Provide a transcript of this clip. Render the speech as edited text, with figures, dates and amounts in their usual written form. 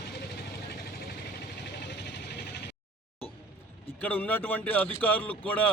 ఇక్కడ ఉన్నటువంటి అధికారులు కూడా.